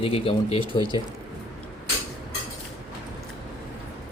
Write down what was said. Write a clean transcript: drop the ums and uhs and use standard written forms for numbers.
দেখি কেমন টেস্ট হয়েছে।